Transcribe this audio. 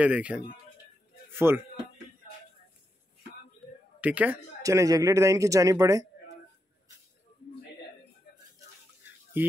ये देखें जी फुल, ठीक है। चलें जी अगले डिज़ाइन की जानिब बढ़े।